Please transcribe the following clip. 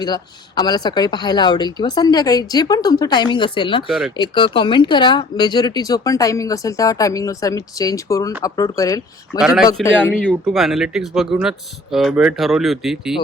आम्हाला सकाळी पाहायला आवडेल किंवा संध्याकाळी, जे पण तुमचं टायमिंग असेल ना, एक कमेंट करा. मेजॉरिटी जो पण टायमिंग असेल त्या टायमिंगनुसार मी चेंज करून अपलोड करेल, म्हणजे बघता कारण ॲक्च्युली येईल. आम्ही युट्यूब अनालिटिक्स बघूनच वेळ ठरवली होती ती.